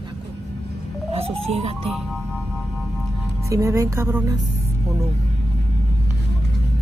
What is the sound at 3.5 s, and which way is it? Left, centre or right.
Speech, centre.